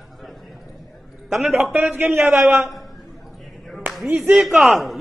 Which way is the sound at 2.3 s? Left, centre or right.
Centre.